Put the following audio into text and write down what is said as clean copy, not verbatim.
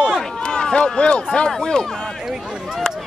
Help Will, help Will. Eric.